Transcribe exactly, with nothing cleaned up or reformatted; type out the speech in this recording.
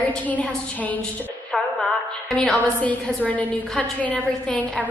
Routine has changed so much. I mean, obviously, because we're in a new country and everything, everything.